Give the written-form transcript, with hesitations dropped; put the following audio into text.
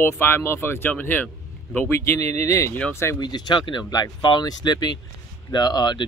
Or 5 motherfuckers jumping him. But we getting it in, you know what I'm saying? We just chunking them, like falling, slipping. The